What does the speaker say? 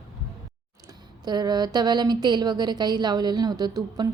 तर तव्याला मी तेल वगैरे काही लावलेलं नव्हतं, तूप पण.